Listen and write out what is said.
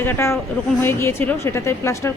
জায়গাটা এরকম হয়ে গিয়েছিল, সেটাতে প্লাস্টার।